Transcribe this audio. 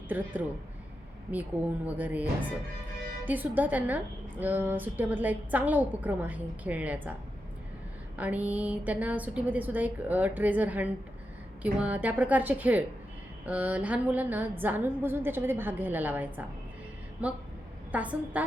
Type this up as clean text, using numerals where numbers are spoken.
इतरत्र मी कोण वगैरे असं. तीसुद्धा त्यांना सुट्ट्यामधला एक चांगला उपक्रम आहे खेळण्याचा. आणि त्यांना सुट्टीमध्ये सुद्धा एक ट्रेझर हंट किंवा त्या प्रकारचे खेळ लहान मुलांना जाणूनबुजून त्याच्यामध्ये भाग घ्यायला लावायचा. मग तासनतास.